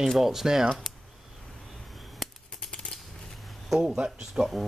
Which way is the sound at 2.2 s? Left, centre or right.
Centre.